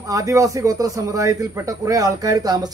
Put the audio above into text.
ആദിവാസി ഗോത്ര സമുദായത്തിൽപ്പെട്ട കുറെ ആൾക്കാർ താമസിക്കുന്ന.